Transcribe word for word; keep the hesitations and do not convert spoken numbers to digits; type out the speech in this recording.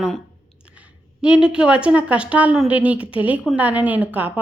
నీకు వచ్చిన కష్టాల నుండి నీకు తెలియకుండానే నేను కాపా.